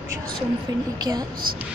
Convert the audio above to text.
Something he gets.